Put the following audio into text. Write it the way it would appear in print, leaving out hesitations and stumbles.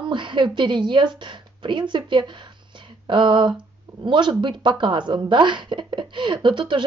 Переезд, в принципе, может быть показан, да, но тут уже.